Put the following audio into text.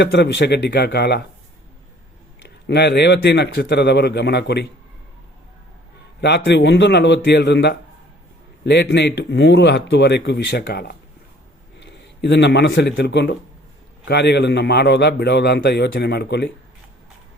ನಕ್ಷತ್ರ ವಿಷಗಡ್ಡಿಕಾ ಕಾಲ. ಹಂಗಾಗಿ ರೇವತಿ ನಕ್ಷತ್ರದವರು ಗಮನ ಕೊಡಿ. ರಾತ್ರಿ 1:47ರಿಂದ ಲೇಟ್ ನೈಟ್ 3:10ವರೆಗೂ ವಿಷಕಾಲ. ಇದನ್ನು ಮನಸ್ಸಲ್ಲಿ ತಿಳ್ಕೊಂಡು ಕಾರ್ಯಗಳನ್ನು ಮಾಡೋದಾ ಬಿಡೋದಾ ಅಂತ ಯೋಚನೆ ಮಾಡ್ಕೊಳ್ಳಿ.